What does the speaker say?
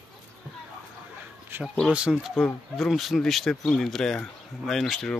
Și acolo sunt, pe drum sunt niște punti dintre aia, ai noștri.